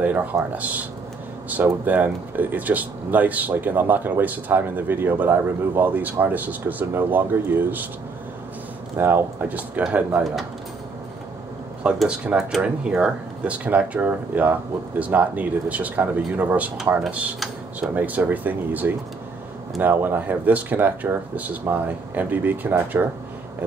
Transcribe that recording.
Harness. So then it's just nice, like, and I'm not going to waste the time in the video, but I remove all these harnesses because they're no longer used. Now I just go ahead and I plug this connector in here. This connector is not needed. It's just kind of a universal harness, so it makes everything easy. And now when I have this connector, this is my MDB connector. And